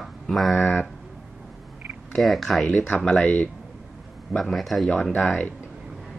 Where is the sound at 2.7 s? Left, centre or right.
Left.